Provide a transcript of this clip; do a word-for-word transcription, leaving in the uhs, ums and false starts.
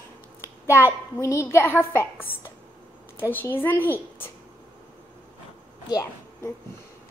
That we need to get her fixed. Because she's in heat. Yeah.